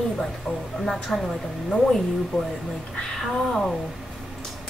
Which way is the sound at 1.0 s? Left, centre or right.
Centre.